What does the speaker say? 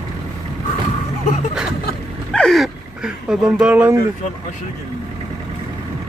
Adam darlandı. Şu an aşırı gerildim.